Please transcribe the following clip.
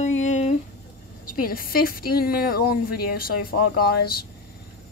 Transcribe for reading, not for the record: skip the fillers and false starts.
You. It's been a 15-minute long video so far, guys.